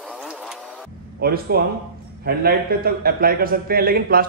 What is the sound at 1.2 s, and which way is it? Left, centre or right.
Speech, right.